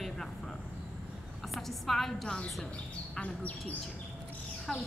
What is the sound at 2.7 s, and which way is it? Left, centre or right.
Speech, centre.